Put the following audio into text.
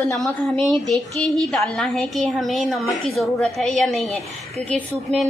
तो नमक हमें देख के ही डालना है कि हमें नमक की ज़रूरत है या नहीं है, क्योंकि सूप में।